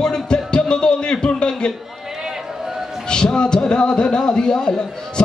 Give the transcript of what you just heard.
തെറ്റെന്ന് തോന്നിയിട്ടുണ്ടെങ്കിൽ ശാധനാധനാദിയായ.